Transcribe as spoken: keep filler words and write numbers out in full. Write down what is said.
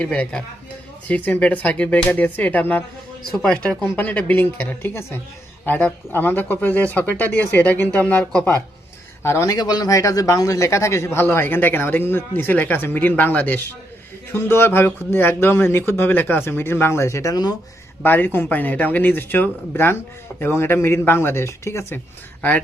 Breaker six ampere circuit breaker দিয়েছে। এটা আপনার সুপারস্টার কোম্পানি, এটা বিলিং ক্যারেট, ঠিক আছে। আর এটা আমাদের কপার যে সকেটটা দিয়েছে, এটা কিন্তু আপনার কপার। আর অনেকে বলেন ভাই এটা যে বাংলাদেশ লেখা থাকে সে ভালো হয়। এখানে দেখেন আমাদের কিন্তু নিচে লেখা আছে মেড ইন বাংলাদেশ, সুন্দরভাবে একদম নিখুঁতভাবে লেখা আছে মেড ইন বাংলাদেশ। এটা কোনো বাড়ির কোম্পানি না, এটা আমাকে নিজস্ব ব্র্যান্ড এবং এটা মেড ইন বাংলাদেশ, ঠিক আছে। আর।